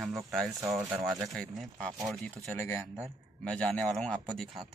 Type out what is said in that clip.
हम लोग टाइल्स और दरवाज़ा खरीदने। पापा और दी तो चले गए अंदर, मैं जाने वाला हूँ, आपको दिखाता।